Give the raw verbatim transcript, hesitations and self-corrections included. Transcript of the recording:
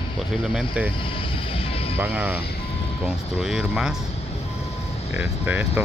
Posiblemente van a construir más. Este, estos.